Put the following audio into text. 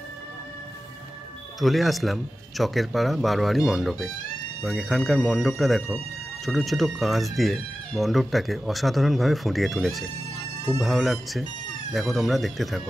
চলে আসলাম চকেরপাড়া বারোয়ারি মণ্ডপে এবং এখানকার মণ্ডপটা দেখো, ছোট ছোট কাঁচ দিয়ে মণ্ডপটাকে অসাধারণভাবে ফুটিয়ে তুলেছে। খুব ভালো লাগছে, দেখো তোমরা দেখতে থাকো।